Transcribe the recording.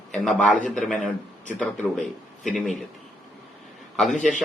എന്ന ബാലചന്ദ്ര മേനോൻ ചിത്രത്തിലൂടെ സിനിമയിലെത്തി. അതിനുശേഷം.